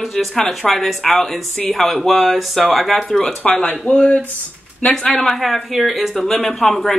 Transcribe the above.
Just kind of try this out and see how it was. So I got through a Twilight Woods. Next item I have here is the Lemon Pomegranate.